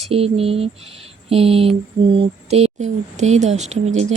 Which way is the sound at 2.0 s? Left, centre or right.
Right.